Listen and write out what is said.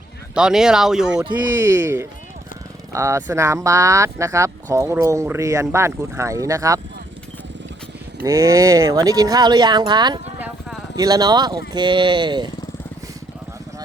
ตอนนี้เราอยู่ที่ สนามบาสนะครับของโรงเรียนบ้านกุดไหนะครับ นี่วันนี้กินข้าวหรือยังพัน กินแล้วค่ะ กินแล้วเนาะโอเค